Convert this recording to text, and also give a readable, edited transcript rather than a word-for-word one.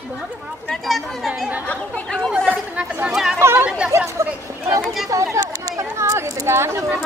Berarti aku tadi aku pikir di tengah-tengah. Nanti aku langsung kayak gini. Nanti aku nggak tengah gitu kan.